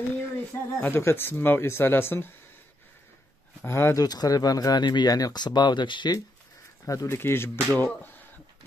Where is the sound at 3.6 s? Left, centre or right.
Left.